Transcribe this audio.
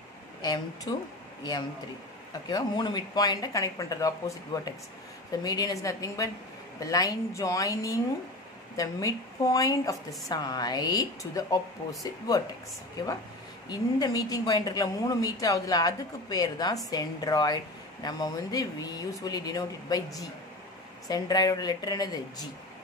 M2, M3. ஓகேவா? மூணு mid பாயிண்ட்டை கனெக்ட் பண்ணுறது opposite vertex. So median is nothing but the line joining the midpoint of the side to the opposite vertex. ஓகேவா? இந்த meeting point இருக்குல்ல, மூணு meet ஆகுதுல, அதுக்கு பேர் தான் சென்ட்ராய்டு. நம்ம வந்து we usually denote it by G. சென்ட்ராய்டோட letter என்னது? ஜி.